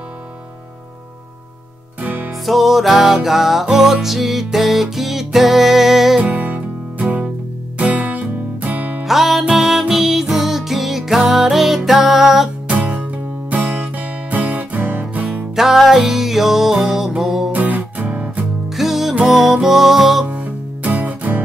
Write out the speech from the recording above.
空が落ちてきて花水木枯れた。太陽も雲も。